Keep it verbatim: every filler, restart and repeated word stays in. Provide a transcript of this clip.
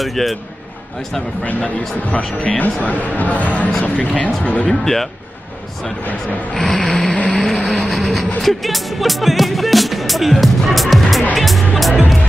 Again. I used to have a friend that used to crush cans, like um, soft drink cans for a living. Yeah. It was so depressing. Guess what, baby? Guess what, baby?